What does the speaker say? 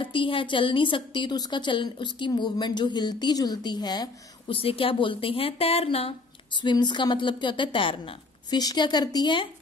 है, चल नहीं सकती, तो उसकी मूवमेंट जो हिलती जुलती है उसे क्या बोलते हैं? तैरना। स्विम्स का मतलब क्या होता है? तैरना। फिश क्या करती है?